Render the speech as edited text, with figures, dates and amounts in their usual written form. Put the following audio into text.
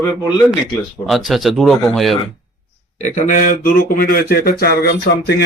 পরলে নেকলেস পরবে। আচ্ছা আচ্ছা, দু রকম হয়ে যাবে। এখানে দু রকমই রয়েছে, এটা 4 গ্রাম সামথিং।